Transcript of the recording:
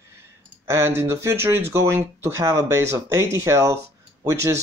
And in the future it's going to have a base of 80 health, which is